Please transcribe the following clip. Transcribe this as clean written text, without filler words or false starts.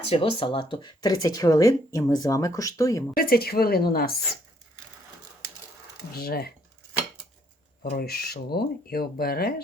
Цього салату 30 хвилин, і ми з вами куштуємо. 30 хвилин у нас вже пройшло, і обережно.